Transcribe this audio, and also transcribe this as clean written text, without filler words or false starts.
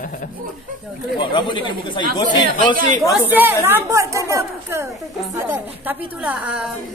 Wah, rambut dia kena muka saya. Gosip, gosip. Gosip rambut kena muka. Tapi itulah.